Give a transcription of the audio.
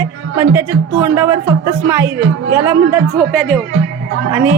पण त्याच्या तोंडावर फक्त स्माईल आहे. याला म्हणतात झोप्या देव. आणि.